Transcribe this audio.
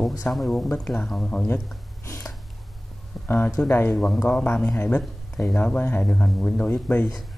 64 bit là hồi nhất. Trước đây vẫn có 32 bit. Thì đối với hệ điều hành Windows XP.